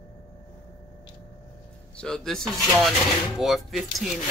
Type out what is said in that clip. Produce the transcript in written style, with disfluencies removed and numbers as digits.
So this is going in for 15